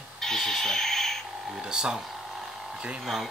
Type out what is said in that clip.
This is with the sound. Okay, now.